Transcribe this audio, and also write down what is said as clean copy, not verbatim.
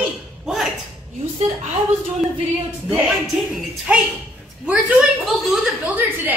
What? You said I was doing the video today. No, I didn't. Hey, we're doing Baloo the Builder today.